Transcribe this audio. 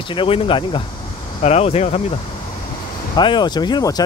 지내고 있는 거 아닌가 라고 생각합니다. 아유, 정신을 못 차려.